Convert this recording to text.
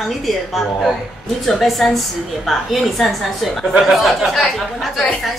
一点吧。对，你准备30年吧，因为你33岁嘛，30岁就想结婚，他准备三。